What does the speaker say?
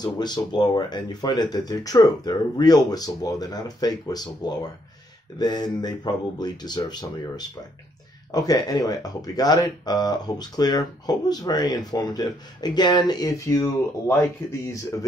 A whistleblower and you find out that they're true, they're a real whistleblower, they're not a fake whistleblower, then they probably deserve some of your respect. Okay, anyway, I hope you got it. I hope it was clear. Hope it was very informative. Again, if you like these